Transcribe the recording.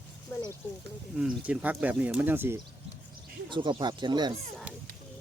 บ่เลยปลูกเลย กินผักแบบนี้มันจังสิสุขภาพแข็งแรง สารพิษ